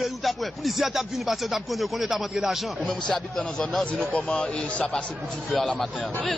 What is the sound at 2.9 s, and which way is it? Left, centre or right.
A man's voice, centre.